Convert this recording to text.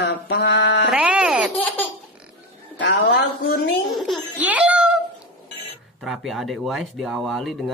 Apa? Red. Kalau kuning? Yellow. Terapi Ade Uwais diawali dengan